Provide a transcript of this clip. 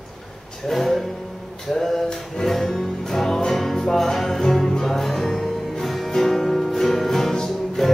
เธอเห็นท้องฟ้านั้นไหม ฉัน